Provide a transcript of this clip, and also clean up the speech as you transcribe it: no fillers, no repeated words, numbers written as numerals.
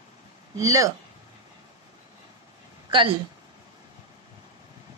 ल, कल।